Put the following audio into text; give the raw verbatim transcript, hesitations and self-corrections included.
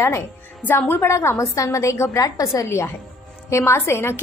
जांभूळपाडा ग्रामस्थांमध्ये घबराट पसरली आहे. हे मासे नक्की.